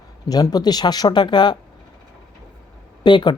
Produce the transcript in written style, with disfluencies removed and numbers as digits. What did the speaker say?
জনপ্রতি 700 টাকা পে করতে।